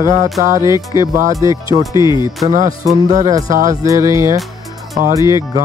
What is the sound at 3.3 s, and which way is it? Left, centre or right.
Speech, centre.